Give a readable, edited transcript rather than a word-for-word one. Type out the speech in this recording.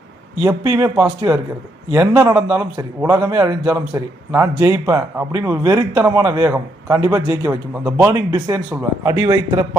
எப்பயுமே பாசிட்டிவாக இருக்கிறது. என்ன நடந்தாலும் சரி, உலகமே அழிஞ்சாலும் சரி, நான் ஜெயிப்பேன் அப்படின்னு ஒரு வெறித்தனமான வேகம் கண்டிப்பாக ஜெயிக்க வைக்கும். அந்த பேர்னிங் டிசைன் சொல்லுவேன். அடி வயிற்றுல.